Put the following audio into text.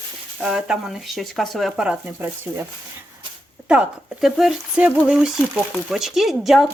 Там у них щось касовий апарат не працює. Так, тепер це були усі покупочки. Дякую.